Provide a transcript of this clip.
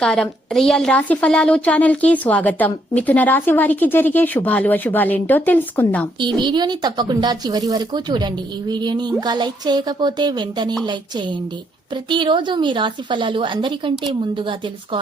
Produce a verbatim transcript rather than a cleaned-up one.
నమస్కారం. రియల్ రాశి ఫలాలు ఛానల్ కి స్వాగతం. మిథున రాశి వారికి జరిగే శుభాలు అశుభాలేంటో తెలుసుకుందాం. ఈ వీడియోని తప్పకుండా చివరి వరకు చూడండి. ఈ వీడియోని ఇంకా లైక్ చేయకపోతే వెంటనే లైక్ చేయండి. ప్రతిరోజు మీ రాశి ఫలాలు అందరికంటే ముందుగా తెలుసుకోవాలి.